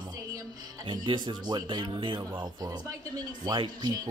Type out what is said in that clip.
And this is what they live off of. White people.